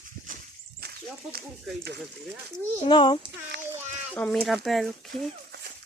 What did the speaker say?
Ja pod górkę idę we nie? No. O, mirabelki.